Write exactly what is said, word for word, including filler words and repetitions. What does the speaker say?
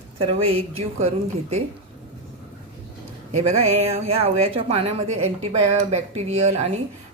सर्व एकजीव करून घेते. हे बघा, ह्या आवळ्याच्या पाण्यामध्ये अँटीबायो बॅक्टेरियल आणि.